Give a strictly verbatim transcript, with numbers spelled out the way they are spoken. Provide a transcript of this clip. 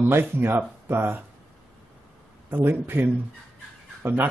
Making up uh, a link pin, a